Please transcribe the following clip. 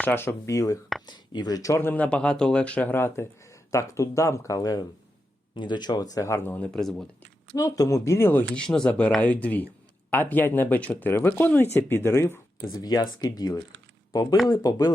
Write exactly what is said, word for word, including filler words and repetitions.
Шашок білих, і вже чорним набагато легше грати. Так, тут дамка, але ні до чого це гарного не призводить. Ну, тому білі логічно забирають дві. А п'ять на Б чотири виконується підрив зв'язки білих. Побили, побили.